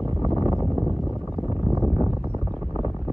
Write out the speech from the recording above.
(no speech)